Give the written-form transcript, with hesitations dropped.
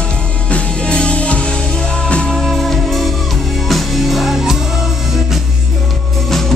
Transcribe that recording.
In white light, I don't think so.